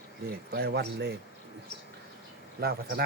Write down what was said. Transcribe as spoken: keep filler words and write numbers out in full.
เลขรายวันเลข ลาวพัฒนา